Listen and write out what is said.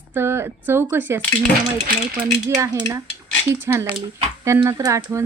तर चव कशी असते हे मला माहीत नाही, पण जी आहे ना ती छान लागली त्यांना. तर आठवण.